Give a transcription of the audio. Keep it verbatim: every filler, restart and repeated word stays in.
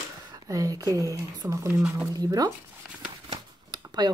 eh, che insomma con in mano un libro. Poi ho